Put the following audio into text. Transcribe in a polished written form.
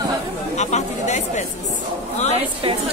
A partir de 10 peças. 10 peças.